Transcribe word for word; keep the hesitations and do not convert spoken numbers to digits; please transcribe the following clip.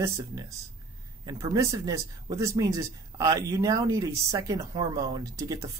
Permissiveness. And permissiveness, what this means is uh, you now need a second hormone to get the